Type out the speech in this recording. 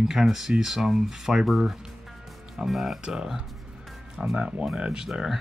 You can kind of see some fiber on that one edge there.